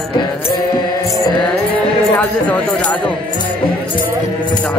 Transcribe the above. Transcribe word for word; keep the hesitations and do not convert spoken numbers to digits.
ናብዚ ተወቶ ዝኣቶ።